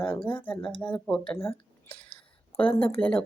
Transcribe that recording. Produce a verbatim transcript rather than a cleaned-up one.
அதனால் அதை போட்டேன். குழந்தை பிள்ளைகளை.